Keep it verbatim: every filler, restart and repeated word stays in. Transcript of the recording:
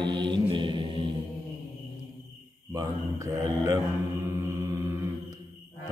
മംഗളം.